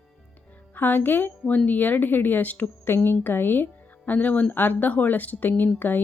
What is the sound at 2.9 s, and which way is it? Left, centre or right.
A woman's voice, left.